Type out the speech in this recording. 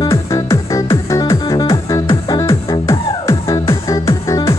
(no speech)